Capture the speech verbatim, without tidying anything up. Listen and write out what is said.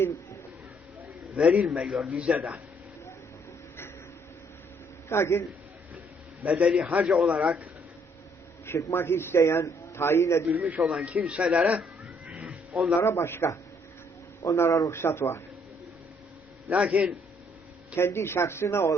Verilmiyor bize de. Lakin bedeli hac olarak çıkmak isteyen, tayin edilmiş olan kimselere, onlara başka. Onlara ruhsat var. Lakin kendi şahsına.